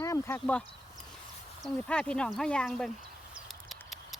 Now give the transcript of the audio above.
ามคักบ่ ต้องสิพาพี่น้องเฮาย่างเบิ่ง